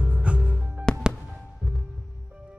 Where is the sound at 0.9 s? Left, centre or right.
Left.